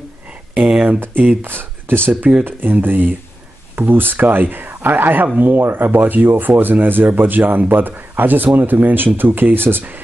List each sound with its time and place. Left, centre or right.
0.6 s speech: centre
0.9 s speech: right